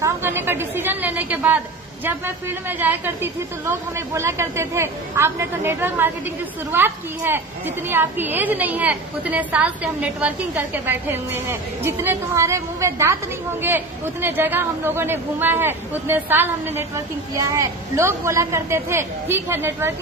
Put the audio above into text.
काम करने का डिसीजन लेने के बाद जब मैं फील्ड में जाया करती थी तो लोग हमें बोला करते थे, आपने तो नेटवर्क मार्केटिंग की शुरुआत की है, जितनी आपकी एज नहीं है उतने साल से हम नेटवर्किंग करके बैठे हुए हैं, जितने तुम्हारे मुंह में दांत नहीं होंगे उतने जगह हम लोगों ने घूमा है, उतने साल हमने नेटवर्किंग किया है। लोग बोला करते थे ठीक है नेटवर्किंग।